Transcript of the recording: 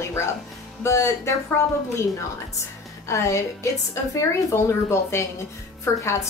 Rub, but they're probably not. It's a very vulnerable thing for cats.